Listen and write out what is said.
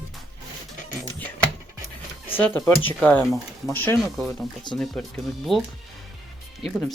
Будь. Все, тепер чекаємо машину, коли там пацани перекинуть блок. І будемо.